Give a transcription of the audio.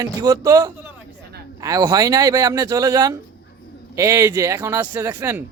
কি করতো হয় নাই ভাই, আপনি চলে যান। এই যে এখন আসছে, দেখছেন।